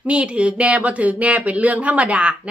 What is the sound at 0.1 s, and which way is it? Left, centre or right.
Speech, right.